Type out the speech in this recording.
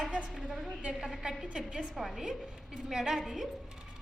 చేసుకునేటప్పుడు దేనికన్నా కట్టి చెక్ చేసుకోవాలి. ఇది మెడ అది.